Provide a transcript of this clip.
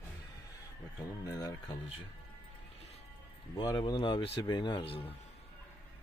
Bakalım neler kalıcı. Bu arabanın ABS beyni arızalı.